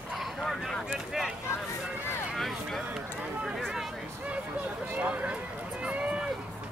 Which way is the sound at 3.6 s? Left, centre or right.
Centre.